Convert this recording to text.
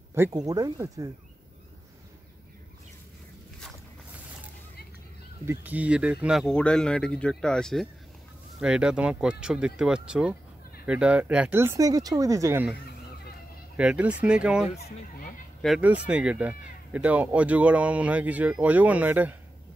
ভাই ক্রোকোডাইল আছে, এটা কি? এটা না ক্রোকোডাইল নয়, এটা কিছু একটা আছে। আর এটা তোমার কচ্ছপ দেখতে পাচ্ছ। এটা র্যাটেল স্নেকের ছবি দিয়েছে কেন? র্যাটেল স্নেক, আমার র্যাটেল স্নেক। এটা অজগর আমার মনে হয়, কিছু অজগর নয় এটা।